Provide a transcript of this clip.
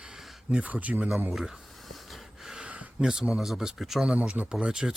Nie wchodzimy na mury. Nie są one zabezpieczone, można polecieć.